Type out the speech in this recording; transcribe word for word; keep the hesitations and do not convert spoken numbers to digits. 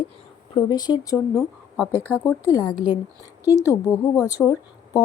প্রবেশের জন্য অপেক্ষা করতে লাগলেন। কিন্তু বহু বছর।